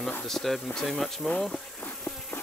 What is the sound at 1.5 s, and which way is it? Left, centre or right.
Insect, left.